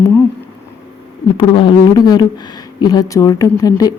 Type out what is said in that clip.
ఇప్పుడు అల్లుడు గారు ఇలా చూడటం కంటే.